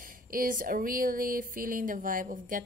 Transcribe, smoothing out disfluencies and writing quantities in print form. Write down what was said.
Is really feeling the vibe of